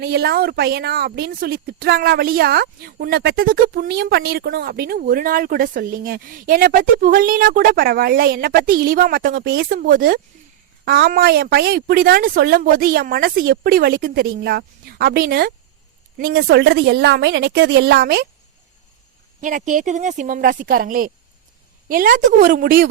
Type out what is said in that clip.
நீ எல்லாம் ஒரு பையனா அப்படின்னு சொல்லி திட்டுறாங்களா வழியா, உன்னை பெத்ததுக்கு புண்ணியம் பண்ணிருக்கணும் அப்படின்னு ஒரு நாள் கூட சொல்லிங்க. என்னை பத்தி புகழ்னா கூட பரவாயில்ல, என்னை பத்தி இழிவா மத்தவங்க பேசும்போது ஆமா என் பையன் இப்படிதான்னு சொல்லும் போது என் மனசு எப்படி வலிக்கும் தெரியுங்களா அப்படின்னு நீங்க சொல்றது எல்லாமே நினைக்கிறது எல்லாமே எனக்கு கேக்குதுங்க சிம்மம் ராசிக்காரங்களே. எல்லாத்துக்கும் ஒரு முடிவு.